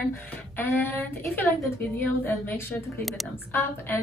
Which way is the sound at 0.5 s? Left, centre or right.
Left.